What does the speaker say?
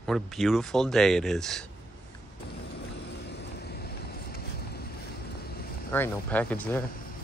What a beautiful day it is. All right, no package there.